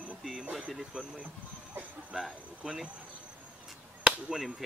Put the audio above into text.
Monte, m pran telefòn mwen. Bay, ou konnen. Ou konnen m fè.